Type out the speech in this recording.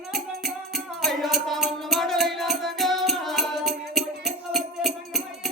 అయ్యో సామన్న మాటలైనా సంగమా.